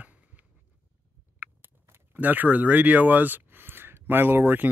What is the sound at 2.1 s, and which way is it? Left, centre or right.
Speech, right.